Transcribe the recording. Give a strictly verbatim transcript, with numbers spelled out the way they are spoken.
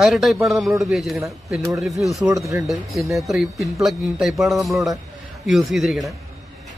ആ ഒരു ടൈപ്പാണ് നമ്മളിവിടെ ഉപയോഗിച്ചിരിക്കുന്നത്. പിന്നെ ഇവിടെ ഒരു ഫ്യൂസ് കൊടുത്തിട്ടുണ്ട്. പിന്നെ ത്രീ പിൻ പ്ലഗിങ് ടൈപ്പാണ് നമ്മളിവിടെ യൂസ് ചെയ്തിരിക്കണത്.